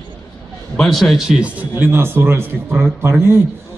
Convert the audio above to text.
Большая честь для нас, уральских парней.